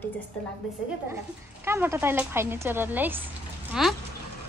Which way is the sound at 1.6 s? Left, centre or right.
Centre.